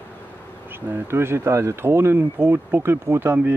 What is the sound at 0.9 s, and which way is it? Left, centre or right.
Speech, right.